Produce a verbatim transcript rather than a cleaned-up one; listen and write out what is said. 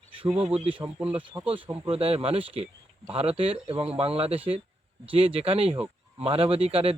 শুভবুদ্ধি সম্পন্ন সকল সম্প্রদায়ের মানুষকে ভারতের এবং বাংলাদেশের যে যেখানেই হোক মানবাধিকারের।